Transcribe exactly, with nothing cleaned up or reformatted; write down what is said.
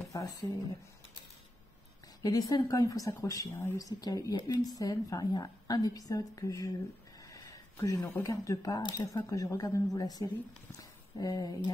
Enfin, c'est... Il y a des scènes quand même, il faut s'accrocher. Hein. Je sais qu'il y a, il y a une scène, enfin, il y a un épisode que je, que je ne regarde pas. À chaque fois que je regarde de nouveau la série, euh, il y a